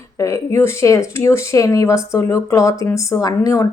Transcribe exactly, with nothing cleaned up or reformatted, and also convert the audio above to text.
Use చే use చేయని వస్తువులు, క్లాతింగ్స్ అన్నీ.